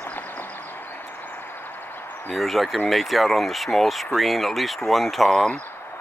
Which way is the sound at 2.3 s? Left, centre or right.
Centre.